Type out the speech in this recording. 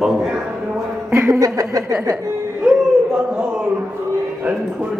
Bunghole. Ooh, bunghole. And